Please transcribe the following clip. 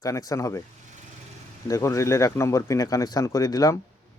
Connection হবে। দেখুন, রিলের 1 নম্বর পিনে কানেকশান করে দিলাম।